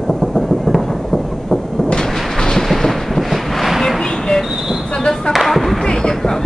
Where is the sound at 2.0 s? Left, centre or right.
Left.